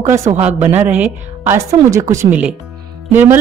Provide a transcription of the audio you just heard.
का सुहाग बना रहे, आज तो मुझे कुछ मिले। निर्मला।